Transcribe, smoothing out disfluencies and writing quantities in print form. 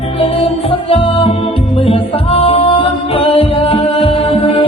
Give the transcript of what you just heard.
ลืมสัญญาเมื่อสามยา